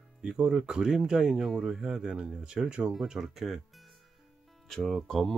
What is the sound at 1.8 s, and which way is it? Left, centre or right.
Speech, right.